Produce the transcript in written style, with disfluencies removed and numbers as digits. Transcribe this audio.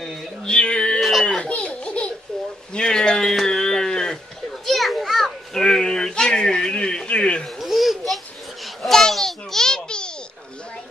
Yeah. Yeah. Daddy, Jimmy.